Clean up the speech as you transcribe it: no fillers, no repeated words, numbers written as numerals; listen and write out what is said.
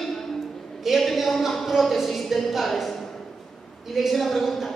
Que ella tenía unas prótesis dentales y le hice la pregunta,